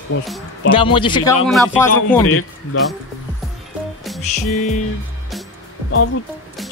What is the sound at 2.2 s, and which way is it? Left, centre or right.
Speech, left.